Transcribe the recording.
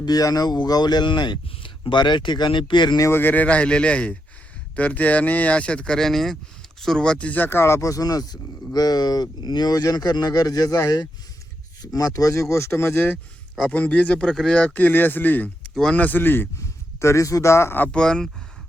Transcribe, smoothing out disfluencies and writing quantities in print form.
बियाणं उगवलेलं नाही, बऱ्याच ठिकाणी पेरणी वगैरे राहिलेली आहे. तर त्याने या शेतकऱ्यांनी सुरुवातीच्या काळापासूनच नियोजन करणं गरजेचं आहे. महत्त्वाची गोष्ट म्हणजे आपण बीज प्रक्रिया केली असली किंवा नसली तरीसुद्धा आपण.